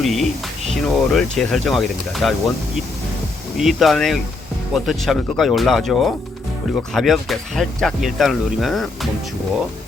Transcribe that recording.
신호를 재설정하게 됩니다. 자, 2단에 원터치하면 끝까지 올라가죠. 그리고 가볍게 살짝 1단을 누르면 멈추고.